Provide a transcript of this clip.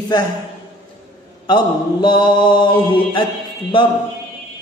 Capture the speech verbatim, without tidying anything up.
আল্লাহু আকবার।